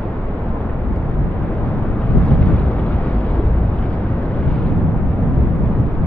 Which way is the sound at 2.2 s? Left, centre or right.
Left.